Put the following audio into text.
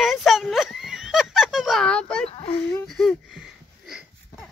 सब लोग वहां पर।